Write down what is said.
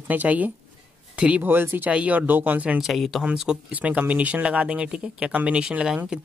कितने चाहिए, 3 वोवेल्स ही चाहिए और 2 कॉन्सोनेंट चाहिए। तो हम इसको इसमें कॉम्बिनेशन लगा देंगे, ठीक है। क्या कॉम्बिनेशन लगाएंगे कि